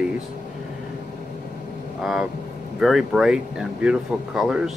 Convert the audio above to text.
Very bright and beautiful colors.